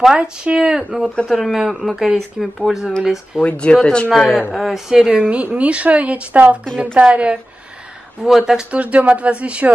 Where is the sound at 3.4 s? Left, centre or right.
Centre.